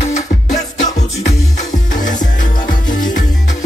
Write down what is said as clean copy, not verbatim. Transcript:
Let's go. Ó ti dé. Bóyá sáré wá bá kékeré.